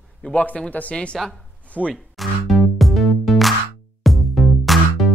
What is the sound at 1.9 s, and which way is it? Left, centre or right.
Music, centre.